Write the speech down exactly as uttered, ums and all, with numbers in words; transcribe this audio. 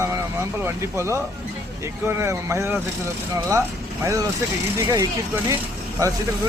Madanapalle one డిపోలో ఎక్కువ మహిళల శక్తులు వచ్చిన వల్ల మహిళలు వస్తే ఇక్కడ ఈజీగా ఎక్కించుకొని వాళ్ళ సీట్లు.